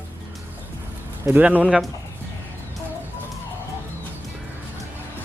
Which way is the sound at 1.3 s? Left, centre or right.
Centre.